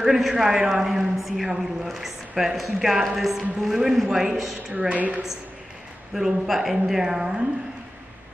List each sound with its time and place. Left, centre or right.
0.0 s a woman's voice: centre
4.8 s a woman's voice: right
6.1 s speech: centre